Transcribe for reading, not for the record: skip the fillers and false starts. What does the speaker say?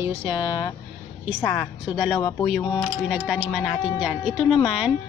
Sa isa. So, dalawa po yung pinagtaniman natin dyan. Ito naman,